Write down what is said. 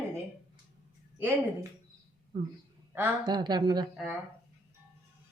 ఇది ఏంది ఇది? రంగురా. ఆ.